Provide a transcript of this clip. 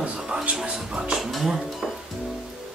Zobaczmy, zobaczmy.